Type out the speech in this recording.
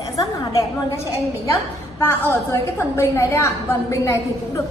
Rất là đẹp luôn các chị em mình nhá. Và ở dưới cái phần bình này đây ạ, phần bình này thì cũng được.